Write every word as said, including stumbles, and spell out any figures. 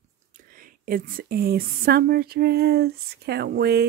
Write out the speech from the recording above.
It's a summer dress. Can't wait.